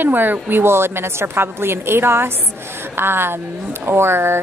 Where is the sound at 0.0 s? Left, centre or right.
Right.